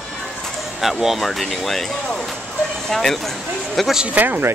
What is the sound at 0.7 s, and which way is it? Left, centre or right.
Speech, centre.